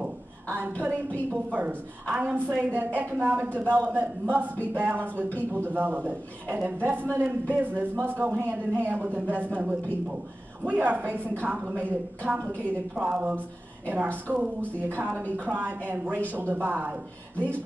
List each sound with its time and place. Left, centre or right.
0.5 s a woman's voice: right